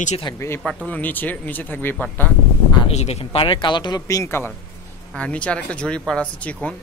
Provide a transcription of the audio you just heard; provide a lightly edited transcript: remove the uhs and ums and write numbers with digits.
নিচে থাকবে এই পাড়টা হলো নিচে, নিচে থাকবে এই পাড়টা। আর এই যে দেখেন পাড়ের কালারটা হলো পিঙ্ক কালার, আর নিচে আর একটা জরি পাড় আছে চিকন।